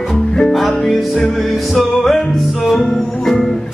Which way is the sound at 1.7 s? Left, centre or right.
Centre.